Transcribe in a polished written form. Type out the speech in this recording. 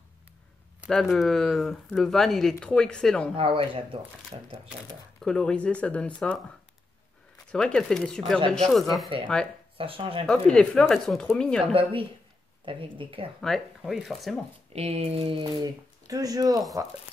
Là, le van, il est trop excellent. Ah ouais, j'adore, j'adore, j'adore. Colorisé, ça donne ça. C'est vrai qu'elle fait des super belles choses. Hein. Fait, ouais. Ça change un peu. Oh, puis les fleurs, elles sont trop mignonnes. Ah bah oui, avec des cœurs. Ouais, oui, forcément. Et toujours.